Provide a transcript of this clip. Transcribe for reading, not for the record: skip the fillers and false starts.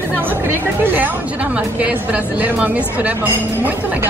Visão do Crica, que ele é um dinamarquês brasileiro, uma mistureba muito legal.